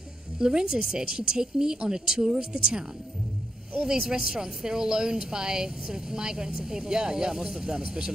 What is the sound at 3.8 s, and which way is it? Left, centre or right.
A woman's voice, right.